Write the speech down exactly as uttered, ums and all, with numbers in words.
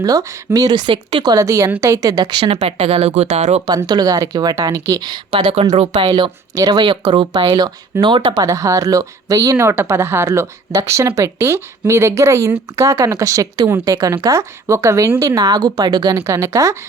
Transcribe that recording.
మీరు శక్తి కొలది ఎంతైతే దక్షిణ పెట్టగలుగుతారో పంతులు గారికి ఇవ్వటానికి పదకొండు రూపాయలు, ఇరవై ఒక్క రూపాయలు, నూట పదహారులు, వెయ్యి నూట పదహారులు దక్షిణ పెట్టి మీ దగ్గర ఇంకా కనుక శక్తి ఉంటే కనుక ఒక వెండి నాగు పడుగను కనుక.